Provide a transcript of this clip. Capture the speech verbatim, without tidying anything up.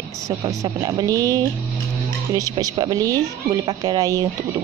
So kalau siapa nak beli, boleh cepat-cepat beli, boleh pakai raya untuk budak.